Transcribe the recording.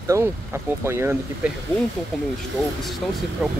Estão acompanhando, que perguntam como eu estou, que estão se preocupando.